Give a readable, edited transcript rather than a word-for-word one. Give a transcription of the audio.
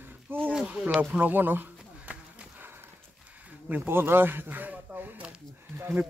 អូឡើងភ្នំហ្នឹងនេះបងប្អូនអើយនេះ។